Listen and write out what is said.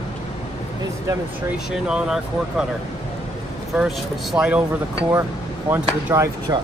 Here's a demonstration on our core cutter. First, we slide over the core onto the drive chuck.